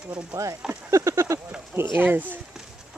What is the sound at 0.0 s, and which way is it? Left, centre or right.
Speech, centre.